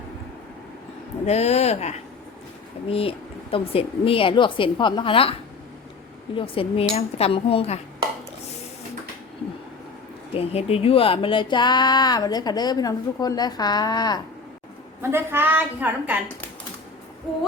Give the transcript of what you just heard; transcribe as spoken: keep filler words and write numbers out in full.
มาเด้อค่ะ มีต้มเส้นมีลวกเส้นพร้อมเนาะค่ะเนาะ มีลวกเส้นมีน้ำตำมะฮุ่งค่ะ แกงเห็ดยั่วๆมาเลยจ้า มาเลยค่ะเด้อพี่น้องทุกๆคนได้ค่ะ มาเด้อค่ะกินข้าวน้ำกัน อู้